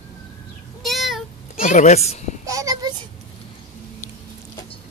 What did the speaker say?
Al revés.